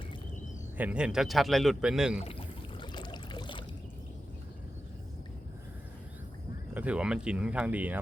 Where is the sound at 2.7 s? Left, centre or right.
Centre.